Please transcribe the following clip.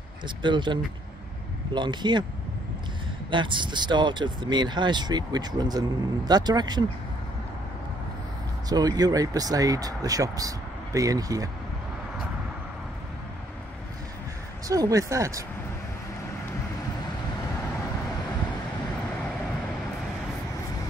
This building along here, that's the start of the main high street, which runs in that direction. So you're right beside the shops being here. So with that,